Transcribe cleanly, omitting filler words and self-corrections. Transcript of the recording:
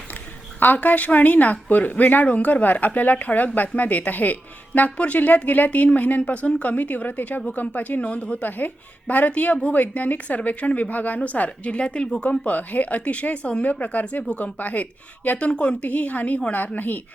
आकाशवाणी नागपूर, वीणा डोंगरवार आपल्याला ठळक बातम्या देत आहे. नागपूर जिल्ह्यात गेल्या 3 महिन्यांपासून कमी तीव्रतेच्या भूकंपाची नोंद होत आहे. भारतीय भूवैज्ञानिक सर्वेक्षण विभागानुसार जिल्ह्यातील भूकंप हे अतिशय सौम्य प्रकारचे भूकंप आहेत. यातून कोणतीही हानी होणार नाही.